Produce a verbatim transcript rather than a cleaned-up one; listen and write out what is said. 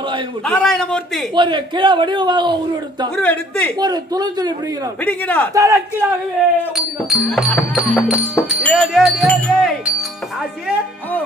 நாராயணமூர்த்தி ஒரு கிழ வடிவமாக உருவெடுத்தார். உருவெடுத்து ஒரு துளசி பிடுகிறார். பிடுங்கினார். தலக்கிழாகவே ஓடினார். ஏ, டே, டே, டேய். காசி.